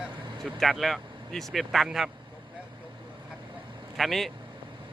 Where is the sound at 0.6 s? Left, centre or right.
Centre.